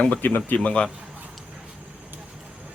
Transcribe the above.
ยังบ่จิ้มน้ำจิ้มมันก่อน